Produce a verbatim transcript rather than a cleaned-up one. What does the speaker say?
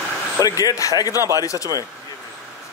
और ये गेट है कितना भारी सच में।